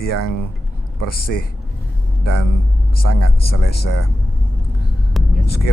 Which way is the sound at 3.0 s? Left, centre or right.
Left.